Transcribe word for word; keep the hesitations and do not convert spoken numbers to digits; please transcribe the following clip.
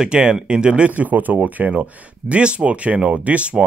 Again, in the Litli Hrútur volcano, this volcano, this one.